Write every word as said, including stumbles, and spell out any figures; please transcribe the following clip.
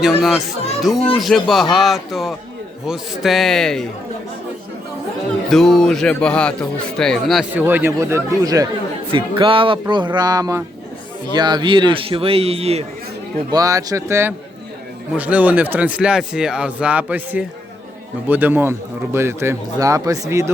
У нас дуже багато гостей. Дуже багато гостей. У нас сьогодні буде дуже цікава програма. Я вірю, що ви її побачите. Можливо, не в трансляції, а в записі. Ми будемо робити запис відео.